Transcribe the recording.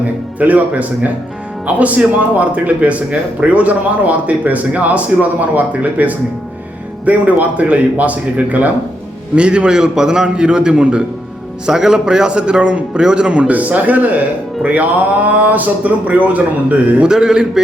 தெளிவாக பேசுங்க. அவசியமான வார்த்தைகளை பேசுங்க, பிரயோஜனமான வார்த்தையை பேசுங்க, ஆசீர்வாதமான வார்த்தைகளை பேசுங்க. தேவனுடைய வார்த்தைகளை வாசிக்க கேட்கலாம். நீதிமொழிகள் 14:23. சகல பிரயாசத்தினாலும் பிரயோஜனம் உண்டு. சகல பிரயாசத்திலும் பிரயோஜனம் உண்டு. உதடுகளின்.